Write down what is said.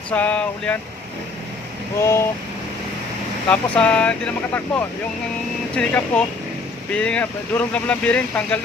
Sa hulihan. O tapos hindi na makatakbo. Yung chinikap ko, bearing, durog na lang bearing, tanggal.